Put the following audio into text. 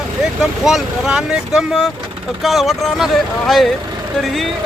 एकदम खोल रान, एकदम काळवट रान आहे, तरीही.